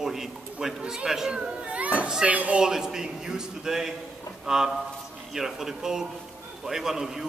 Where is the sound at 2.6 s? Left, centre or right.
Centre.